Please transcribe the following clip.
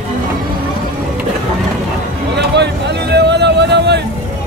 बोला भाई, फालुदे वाला, बोला भाई।